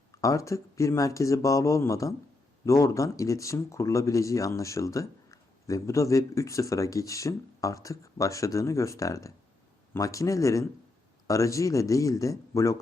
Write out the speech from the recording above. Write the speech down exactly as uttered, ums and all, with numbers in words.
Artık bir merkeze bağlı olmadan doğrudan iletişim kurulabileceği anlaşıldı ve bu da Web üç nokta sıfıra geçişin artık başladığını gösterdi. Makinelerin aracı ile değil de blok.